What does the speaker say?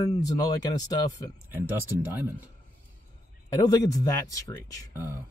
And all that kind of stuff. And Dustin Diamond. I don't think it's that Screech. Oh.